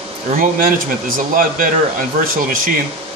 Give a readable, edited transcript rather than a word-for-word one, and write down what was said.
Remote management is a lot better on virtual machine.